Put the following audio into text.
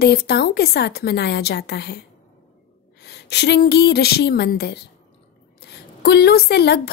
देवताओं के साथ मनाया जाता है। श्रृंगी ऋषि मंदिर कुल्लू से लगभग।